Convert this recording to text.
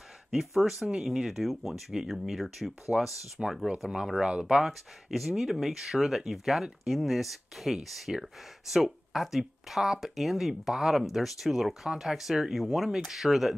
The first thing that you need to do once you get your Meater 2 Plus Smart Grill Thermometer out of the box is you need to make sure that you've got it in this case here. So at the top and the bottom, there's two little contacts there. You want to make sure that